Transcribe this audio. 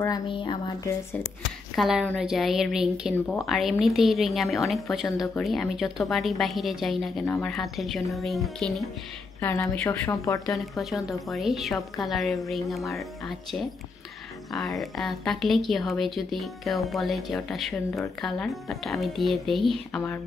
আমি আমার ড্রেসের কালার অনুযায়ী রিং কিনবো। আর এমনিতেই রিং আমি অনেক পছন্দ করি। আমি যতবারই বাহিরে যাই না কেন আমার হাতের জন্য রিং কিনি, কারণ আমি সবসময় পরতে অনেক পছন্দ করি। সব কালারের রিং আমার আছে। আর থাকলে কি হবে, যদি কেউ বলে যে ওটা সুন্দর কালার, বাট আমি দিয়ে দেই আমার।